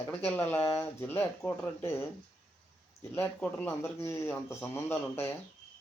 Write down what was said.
ఎక్కడికి వెళ్ళాలా? జిల్లా హెడ్ క్వార్టర్ అంటే జిల్లా హెడ్ క్వార్టర్లో అందరికీ అంత సంబంధాలు ఉంటాయా?